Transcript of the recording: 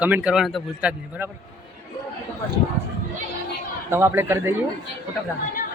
Comment કરવાનું તો ભૂલતા જ નહીં, બરાબર? તો હવે આપણે કરી દઈએ ફોટોગ્રાફી.